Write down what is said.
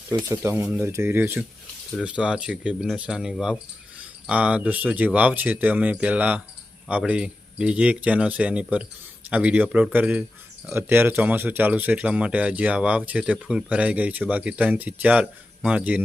તો છતાં હું અંદર જઈ રહ્યો છું. તો દોસ્તો, આ છે ગેબનશાની વાવ. આ દોસ્તો, જે વાવ છે તે અમે પહેલાં આપણી બીજી એક ચેનલ છે એની પર આ વિડીયો અપલોડ કરી. અત્યારે ચોમાસું ચાલુ છે એટલા માટે આ જે આ વાવ છે તે ફૂલ ભરાઈ ગઈ છે. બાકી 3થી 4માં જે.